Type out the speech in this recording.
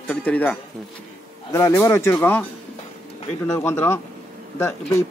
தெரியுதா? இதில் லிவர் வச்சுருக்கோம். வெயிட் ஒன்று உட்காந்துரும். இந்த இப்போ.